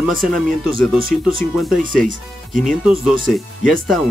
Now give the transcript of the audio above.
Almacenamientos de 256, 512 y hasta 1